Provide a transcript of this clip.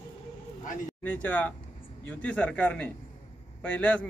आणि च्या युती सरकारने पहिल्याच.